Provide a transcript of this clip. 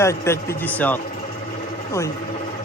5,50. Ну,